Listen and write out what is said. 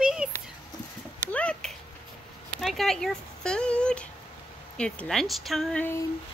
Look, I got your food. It's lunchtime.